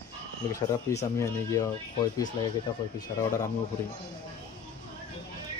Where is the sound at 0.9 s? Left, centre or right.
Centre.